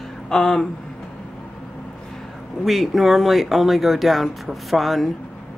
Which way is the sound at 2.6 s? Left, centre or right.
Centre.